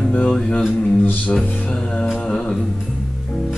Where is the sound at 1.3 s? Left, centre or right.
Centre.